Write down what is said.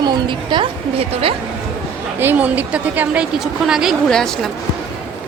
মন্দিরটা ভেতরে, এই মন্দিরটা থেকে আমরা এই কিছুক্ষণ আগেই ঘুরে আসলাম।